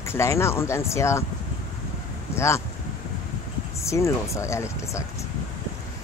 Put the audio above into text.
Kleiner und ein sehr, ja, sinnloser, ehrlich gesagt.